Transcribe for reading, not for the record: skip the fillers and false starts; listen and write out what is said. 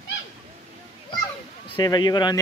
Sarah, you got on.